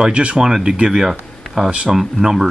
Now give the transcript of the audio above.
I just wanted to give you some numbers.